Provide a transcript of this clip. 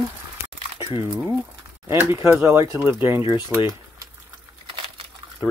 2, and because I like to live dangerously, 3.